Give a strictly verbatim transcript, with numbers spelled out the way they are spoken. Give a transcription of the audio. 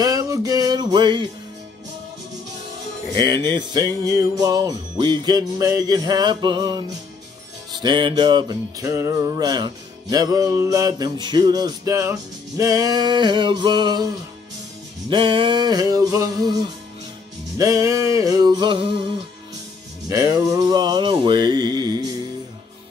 Never get away. Anything you want, we can make it happen. Stand up and turn around. Never let them shoot us down. Never, never, never, never run away.